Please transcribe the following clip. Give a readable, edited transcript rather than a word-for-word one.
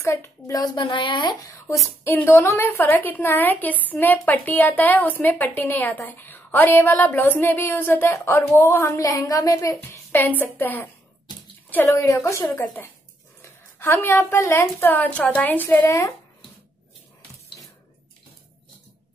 Cut blouse बनाया है। इन दोनों में फर्क इतना है कि इसमें पट्टी आता है, उसमें पट्टी नहीं आता है। और ये वाला ब्लाउज में भी यूज होता है और वो हम लहंगा में भी पहन सकते हैं। चलो वीडियो को शुरू करते हैं। हम यहाँ पर लेंथ 14 इंच ले रहे हैं।